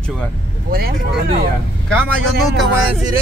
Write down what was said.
Sugar. Podemos. Por un día. Cama, yo nunca voy a decir.